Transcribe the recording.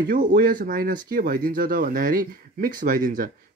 यो OH minus के भइदिन्छ त भन्दाखेरि मिक्स भइदिन्छ।